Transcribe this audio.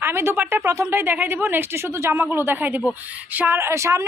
আমি দুপাট্টা প্রথমটাই দেখাই দিব, নেক্সটে শুধু জামাগুলো দেখাই দিব। সামনে।